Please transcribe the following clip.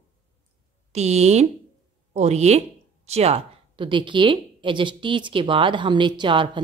3 और ये 4। तो देखिए एज स्टिच के बाद हमने 4 फंदे।